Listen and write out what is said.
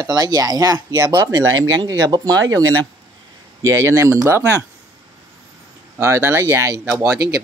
Ta lấy dài ha, ga bóp này là em gắn cái ga bóp mới vô nghe anh em, về cho anh em mình bóp ha. Rồi ta lấy dài, đầu bò chén kẹp.